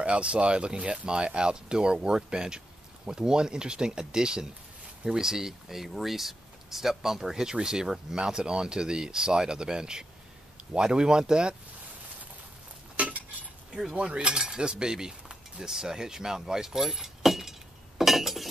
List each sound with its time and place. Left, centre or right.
0.0 s speech: right
13.9 s cutlery: right
15.7 s keys jangling: centre